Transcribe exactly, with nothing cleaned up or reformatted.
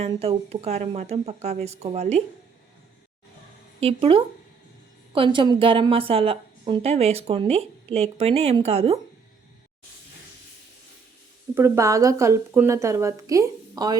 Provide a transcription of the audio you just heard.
అంత ఉప్పు కారం మాత్రం పక్కా వేసుకోవాలి. ఇప్పుడు కొంచెం గరం మసాలా ఉంటే వేసుకోండి, లేకపోయినా ఏం కాదు. ఇప్పుడు బాగా కలుపుకున్న తర్వాతకి ఆయిల్.